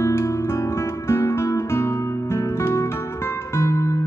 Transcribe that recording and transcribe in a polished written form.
(no speech)